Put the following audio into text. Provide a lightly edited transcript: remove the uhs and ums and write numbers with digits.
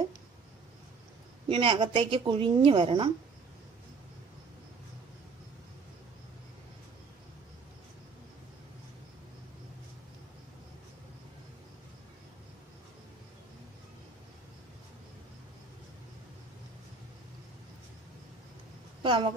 ഇങ്ങനെ അകത്തേക്ക് കുഴിഞ്ഞു വരണം. അപ്പോൾ നമുക്ക്